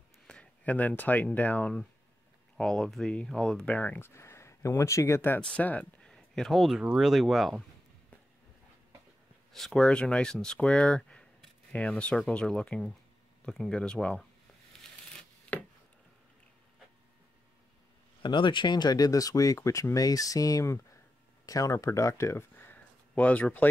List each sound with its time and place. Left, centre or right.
0.3 s speech: centre
2.5 s speech: centre; by 4.1 s left
4.1 s speech: left
5.4 s speech: centre
6.0 s a sound: centre
6.8 s speech: centre
9.5 s speech: centre
18.2 s speech: left; by 23.7 s centre